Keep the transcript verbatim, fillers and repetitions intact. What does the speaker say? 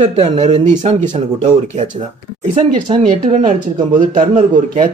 Turner வந்து இஷான் கிஷனுக்கு விட்ட ஒரு கேட்ச் தான். இஷான் கிஷன் எட்டு ரன் அடிச்சிருக்கும் போது டர்னருக்கு ஒரு கேட்ச்.